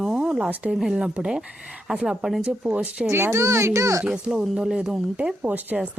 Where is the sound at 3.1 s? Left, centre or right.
Right.